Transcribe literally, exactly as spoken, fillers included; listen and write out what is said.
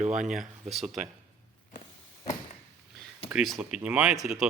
Регулювання висоти. Крісло піднімається для того,